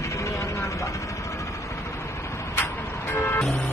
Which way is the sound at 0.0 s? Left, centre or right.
Left.